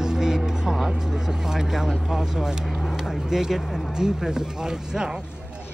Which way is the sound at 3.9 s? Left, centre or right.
Centre.